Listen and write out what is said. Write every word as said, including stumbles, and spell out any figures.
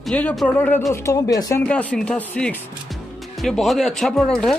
ये जो प्रोडक्ट है दोस्तों बेसन का सिंथा सिक्स, ये बहुत ही अच्छा प्रोडक्ट है।